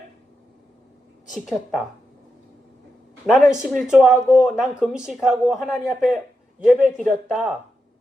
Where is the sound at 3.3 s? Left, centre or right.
Centre.